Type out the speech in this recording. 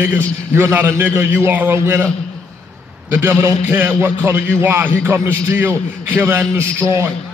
Niggas, you're not a nigger, you are a winner. The devil don't care what color you are. He come to steal, kill, and destroy.